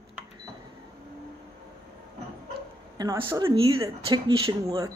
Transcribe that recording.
And I sort of knew that technician work